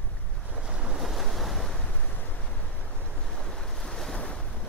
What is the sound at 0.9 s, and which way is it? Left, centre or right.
Waves, centre.